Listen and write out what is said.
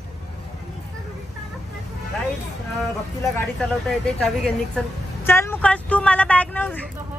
गाईस, भक्तीला गाडी चालवता येते, चावी घे, निघ चल. चल मुकास, तू मला बॅग न.